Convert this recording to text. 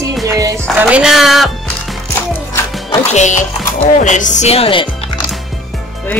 Scissors coming up. Okay. Oh, there's a seal on it. Very